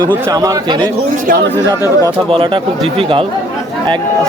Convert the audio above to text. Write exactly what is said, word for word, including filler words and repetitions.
হচ্ছে আমার চেনে মানুষের সাথে তো কথা বলাটা খুব ডিফিকাল্ট। এক।